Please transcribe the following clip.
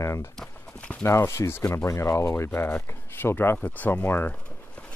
And now she's going to bring it all the way back. She'll drop it somewhere.